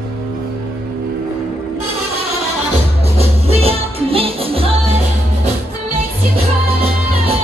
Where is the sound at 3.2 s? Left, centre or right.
Right.